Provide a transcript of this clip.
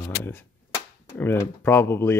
I'm gonna probably